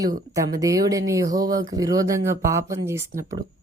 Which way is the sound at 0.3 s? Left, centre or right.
Centre.